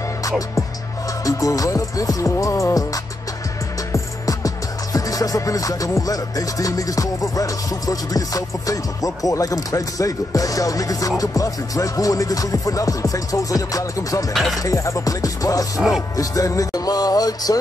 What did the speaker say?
You can run up if you want. 50 shots up in his back, I won't let up. HD niggas throwing Beretta. Shoot first, you do yourself a favor. Report like I'm Craig Sager. Back out niggas ain't with the bluffing. Dread Bull niggas do you for nothing. 10 toes on your block like I'm drumming. SK, I have a blanket running. Snow, it's that nigga my heart turn.